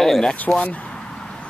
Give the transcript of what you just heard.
Okay, next one.